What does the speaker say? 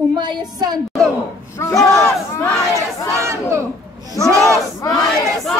Майя Санду! Jos Maia Sandu! Jos Maia.